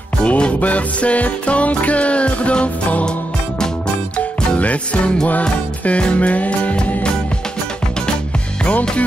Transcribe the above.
Pour bercer ton cœur d'enfant, laisse-moi t'aimer. Quand tu